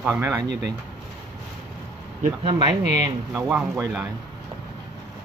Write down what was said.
Phần này là nhiêu tiền? Vịt 27 ngàn. Lâu quá không quay lại.